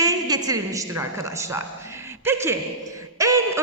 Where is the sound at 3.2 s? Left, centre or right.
Centre.